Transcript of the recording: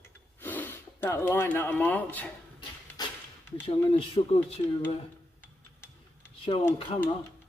That line that I marked, which I'm going to struggle to show on camera.